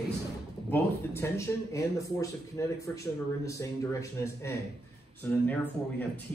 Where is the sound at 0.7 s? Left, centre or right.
Centre.